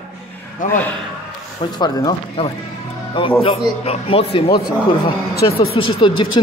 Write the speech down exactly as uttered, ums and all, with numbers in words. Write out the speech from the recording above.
Dawaj. Bądź twardy, no. Dawaj. Mocniej, mocniej, mocniej, kurwa. Często słyszysz to od dziewczyny.